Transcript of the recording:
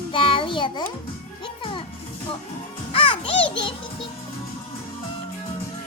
Dağılıyordu. Ve tamam. O. Aa, değdi.